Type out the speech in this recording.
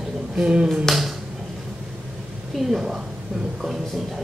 入れます。っていうのが、もう一回店に。